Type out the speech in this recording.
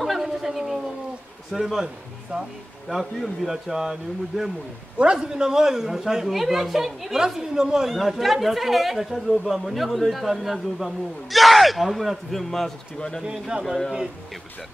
Selemani. Yakwiyumvira cyane umudemu. Urazi ibintu moyo uyu mudemu. Ntacazovamo. Urazi ibintu moyo. Ntacazovamo n'inkono y'itabi ntazovamo. Ahubwo natuve mu maso twibana. Genda, genda.